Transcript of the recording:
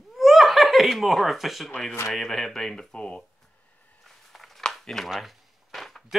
Way more efficiently than they ever have been before. Anyway.